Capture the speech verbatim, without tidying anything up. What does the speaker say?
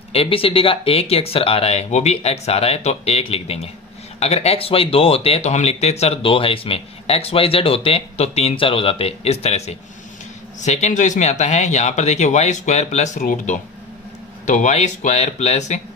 A B C D का एक ही अक्षर आ रहा है, वो भी एक्स आ रहा है, तो एक लिख देंगे। अगर एक्स वाई दो होते हैं तो हम लिखते हैं चर दो है इसमें, x Y Z होते तो तीन चर हो जाते, इस तरह से। सेकंड जो इसमें आता है, यहाँ पर देखिए Y square plus root दो, तो Y square plus.